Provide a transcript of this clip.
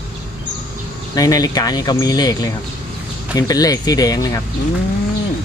ในนาฬิกานี่ก็มีเลขเลยครับ เห็นเป็นเลขสีแดงเลยครับ อืม